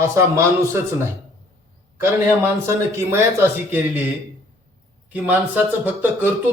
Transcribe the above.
असा माणूसच नाही. कारण ह्या माणसानं किमयाच अशी केलेली आहे की माणसाचं फक्त कर्तृत्व.